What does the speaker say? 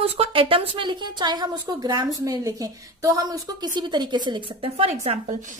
उसको एटम्स में लिखें चाहे हम उसको ग्राम्स में लिखें, तो हम उसको किसी भी तरीके से लिख सकते हैं। For example,